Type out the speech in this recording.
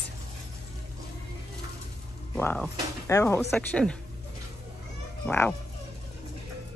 Wow, they have a whole section. Wow.